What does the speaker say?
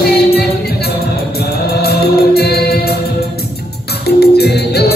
मन का गागर। चलो।